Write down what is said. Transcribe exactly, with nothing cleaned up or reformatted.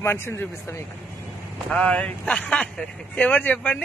మనిషిని చూపిస్తాం మీకు. హాయ్. ఎవరు చెప్పండి?